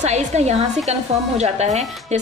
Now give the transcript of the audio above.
Size का यहाँ से कंफर्म हो जाता है।